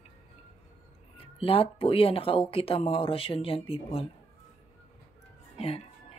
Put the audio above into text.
Lahat po yan, nakaukit ang mga orasyon dyan, people. Yan.